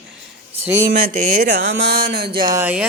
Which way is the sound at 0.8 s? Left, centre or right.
Right.